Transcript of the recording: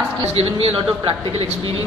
It's given me a lot of practical experience.